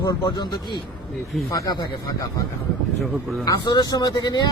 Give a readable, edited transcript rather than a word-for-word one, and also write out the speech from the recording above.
পর্যন্ত কি ফাঁকা থাকে, ফাঁকা ফাঁকা। আসরের সময় থেকে নিয়ে।